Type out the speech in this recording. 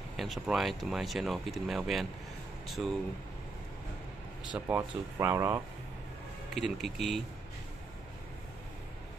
And subscribe to my channel Kitten Melvin to support to Proud Dog, Kitten Kiki.